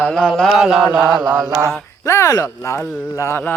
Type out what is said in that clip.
লা লা লা লা লা লা লা লা লা লা।